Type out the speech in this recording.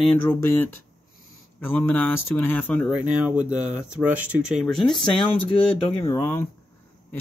Mandrel bent, aluminized 2.5 under right now with the Thrush 2 chambers, and it sounds good. Don't get me wrong.